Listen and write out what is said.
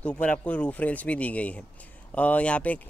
तो ऊपर आपको रूफ रेल्स भी दी गई है। यहाँ पे एक